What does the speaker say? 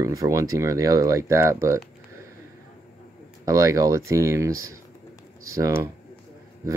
Rooting for one team or the other like that, but I like all the teams. So.